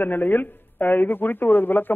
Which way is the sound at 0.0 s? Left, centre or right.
Left.